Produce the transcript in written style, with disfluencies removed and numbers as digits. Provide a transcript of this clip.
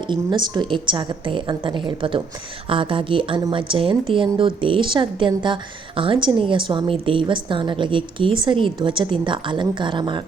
ಇನ್ನಷ್ಟು ಹೆಚ್ಚಾಗುತ್ತೆ ಅಂತಲೇ ಹೇಳ್ಬೋದು. ಹಾಗಾಗಿ ಹನುಮ ಜಯಂತಿಯಂದು ದೇಶಾದ್ಯಂತ ಆಂಜನೇಯ ಸ್ವಾಮಿ ದೇವಸ್ಥಾನಗಳಿಗೆ ಕೇಸರಿ ಧ್ವಜದಿಂದ ಅಲಂಕಾರ.